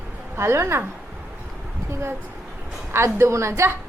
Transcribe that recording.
ভালো না? ঠিক আছে, আর দেবো না, যা।